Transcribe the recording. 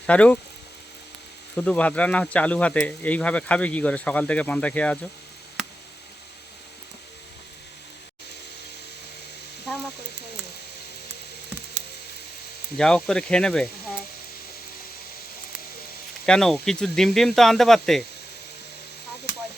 শাহরুখ, শুধু ভাত রান্না হচ্ছে আলু ভাতে, এইভাবে খাবে কি করে? সকাল থেকে পান্তা খেয়ে আছো। ধামা করে খেয়ে নেবো। যা হোক করে খেয়ে নেবে। হ্যাঁ। কেন, কিছু ডিম ডিম তো আনতে পারতে। আগে পয়সা।